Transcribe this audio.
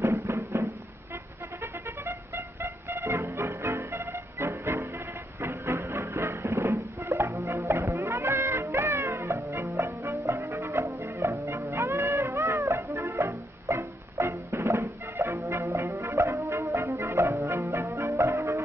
(no speech)